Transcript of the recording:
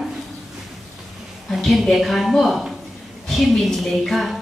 An khenbeh khan maw thimin lei kha.